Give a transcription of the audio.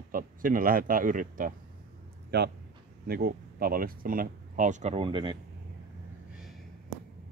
Mutta sinne lähdetään yrittää. Ja niinku tavallisesti semmonen hauska rundi, niin.